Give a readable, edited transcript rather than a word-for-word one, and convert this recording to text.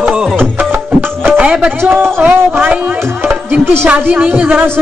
ए बच्चों, ओ भाई जिनकी शादी नहीं हुई, जरा।